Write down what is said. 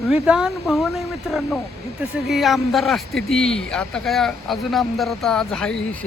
विधान भवन आहे मित्रांनो. इथं सगळी आमदार असते ती. आता काय अजून आमदार आता आज हाय.